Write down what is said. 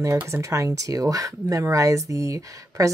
There because I'm trying to memorize the